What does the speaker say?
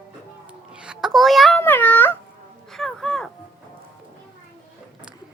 အကိုရတော့မနော်ဟုတ်ဟုတ်။